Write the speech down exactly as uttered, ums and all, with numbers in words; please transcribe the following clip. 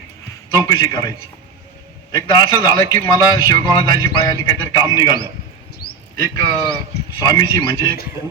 चौकशी करायची. एकदा असं झालं की मला शेवगावला जायची पाळी आली, काहीतरी काम निघालं. एक अं, स्वामीजी म्हणजे एक.